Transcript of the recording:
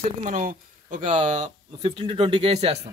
మనం ఒక 15 to 20 kgs చేస్తాం.